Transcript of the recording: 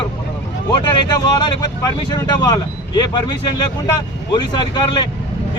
Voter అయితే పోవాలా, లేకపోతే పర్మిషన్ ఉంటే పోవాలా. ఏ పర్మిషన్ లేకుండా పోలీసు అధికారులే.